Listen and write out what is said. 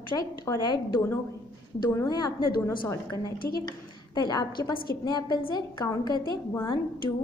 Subtract और add दोनों दोनों है, आपने दोनों सॉल्व करना है, ठीक है। पहले आपके पास कितने एप्पल्स हैं काउंट करते हैं, 1 2।